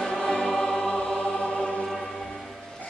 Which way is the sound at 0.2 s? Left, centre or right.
Centre.